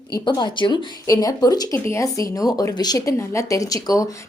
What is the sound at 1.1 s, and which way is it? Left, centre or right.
Speech, left.